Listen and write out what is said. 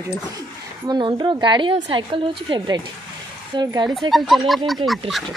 ମୋ ନଣ୍ଡୁର ଗାଡ଼ି ଆଉ ସାଇକେଲ ହେଉଛି ଫେଭରାଇଟ୍। ତ ଗାଡ଼ି ସାଇକେଲ ଚଲେଇବା ପାଇଁ ପୁରା ଇଣ୍ଟରେଷ୍ଟେଡ଼।